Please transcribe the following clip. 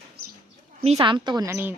มีสามต้นอันนี้